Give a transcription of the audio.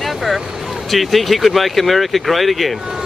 Never. Do you think he could make America great again?